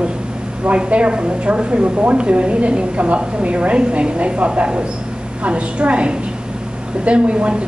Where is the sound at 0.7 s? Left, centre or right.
Right.